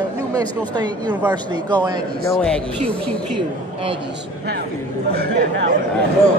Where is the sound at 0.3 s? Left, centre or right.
Centre.